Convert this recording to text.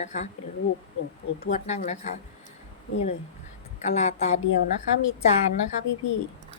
นะคะ เป็นรูปหลวงปู่ทวดนั่งนะคะ นี่เลย กะลาตาเดียวนะคะ มีจานนะคะพี่ๆ